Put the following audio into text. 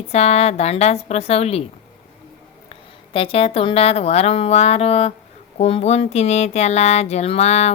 दांडाच प्रसवली. त्याच्या तोंडात वारंवार कोंबून तिने त्याला जन्मा.